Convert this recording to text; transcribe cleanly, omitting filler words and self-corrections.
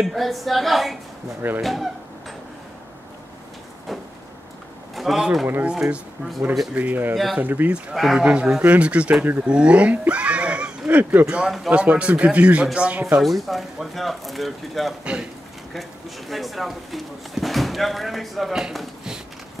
All right, stack up. Not really. So this is where one of these days, when I get the Thunder Bees, when we do this ring I'm just gonna stand here and go, go, let's watch some confusion, shall we? One tap, I'm there, two tap, ready. Okay. We should mix it up with people. Yeah, we're gonna mix it up after this.